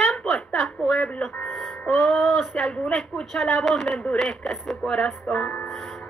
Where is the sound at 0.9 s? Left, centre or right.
Left.